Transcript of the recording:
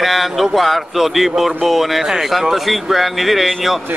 Ferdinando IV di Borbone, 65 anni di regno.